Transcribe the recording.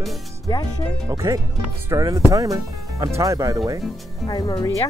Minutes? Yeah, sure. Okay, starting the timer. I'm Ty, by the way. I'm Maria.